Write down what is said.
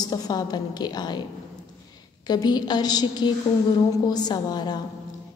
मुस्तफ़ा बन के आए। कभी अर्श के कुंगरों को सवारा।